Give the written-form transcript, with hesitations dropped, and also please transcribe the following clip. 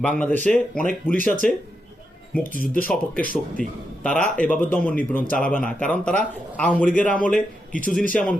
বাংলাদেশে অনেক পুলিশ আছে মুক্তিযুদ্ধের সপক্ষের শক্তি, তারা এভাবে দমন নিপীড়ন চালাবে না, কারণ তারা আওয়ামী লীগের আমলে কিছু জিনিস এমন।